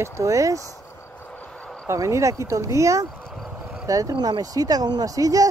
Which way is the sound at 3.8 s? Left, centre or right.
Right.